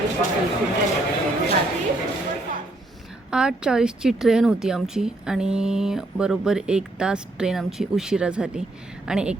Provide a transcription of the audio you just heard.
8:40ची train होती आमची आणि बरोबर एक तास ट्रेन आमची उशिरा झाली आणि एक.